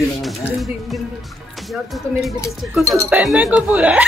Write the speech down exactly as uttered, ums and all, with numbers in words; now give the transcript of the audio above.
जल्दी जल्दी यार, तू तो मेरी लिपस्टिक कुछ पहनने को पूरा है।